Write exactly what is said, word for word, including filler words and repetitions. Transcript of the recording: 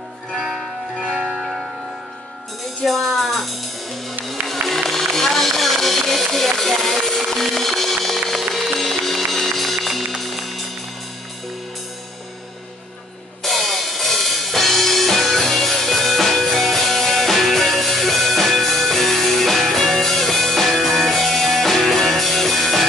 こんにちは。台湾のビーエスティーエスです。